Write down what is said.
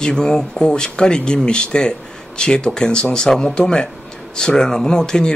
自分をこうしっかり吟味して、知恵と謙遜さを求め、それらのものを手に入れ